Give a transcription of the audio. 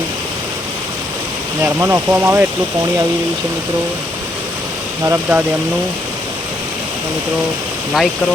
નહેરમાં નાખવામાં આવે એટલું પાણી આવી રહ્યું છે મિત્રો નર્મદા ડેમનું. તો મિત્રો, લાઈક કરો.